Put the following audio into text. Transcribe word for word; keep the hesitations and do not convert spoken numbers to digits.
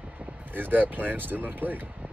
Is that plan still in play?